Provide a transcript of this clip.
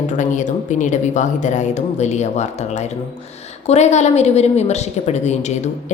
തുടങ്ങിയതും പിന്നീട് വിവാഹിതരായതും വലിയ വാർത്തകളായിരുന്നു. കുറേ കാലം ഇരുവരും വിമർശിക്കപ്പെടുകയും ചെയ്തു.